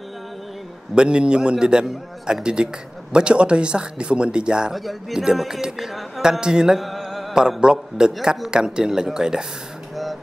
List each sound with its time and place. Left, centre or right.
0.9 s a man's voice: centre
4.7 s a man's voice: centre
6.8 s music: centre
7.6 s a man's voice: centre